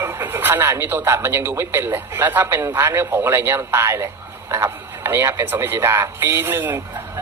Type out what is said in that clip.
ขนาดมีตัวตัดมันยังดูไม่เป็นเลย แล้วถ้าเป็นพระเนื้อผงอะไรเงี้ยมันตายเลยนะครับ อันนี้ครับเป็นสมเด็จจินดา ปีหนึ่ง